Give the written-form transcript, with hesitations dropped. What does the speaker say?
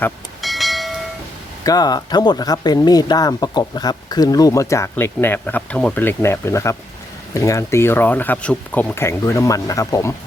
ครับ ก็ทั้งหมดนะครับเป็นมีดด้ามประกบนะครับ ขึ้นรูปมาจากเหล็กแหนบนะครับ ทั้งหมดเป็นเหล็กแหนบเลยนะครับ เป็นงานตีร้อนนะครับ ชุบคมแข็งด้วยน้ำมันนะครับผม